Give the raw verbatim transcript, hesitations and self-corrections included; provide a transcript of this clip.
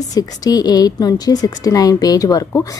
Sixty eight నుంచి sixty nine page వరకు.